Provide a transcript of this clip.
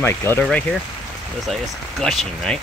My gutter right here, looks like it's gushing, right?